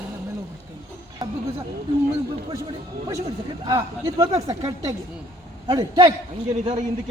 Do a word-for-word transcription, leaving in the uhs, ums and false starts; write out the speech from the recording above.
ಮೇಲೆ ಹೋಗ್ಬಿಡ್ತೀನಿ. ಖುಷಿ ಮಾಡಿ, ಖುಷಿ ಮಾಡಿ ಸರ್. ಹಾಂ, ಇದು ಬರ್ಬೇಕು ಸರ್ ಕರೆಕ್ಟಾಗಿ. ನೋಡಿ, ಟೇಕ್. ಹಂಗೆ ನಿಧಾನ ಹಿಂದಕ್ಕೆ.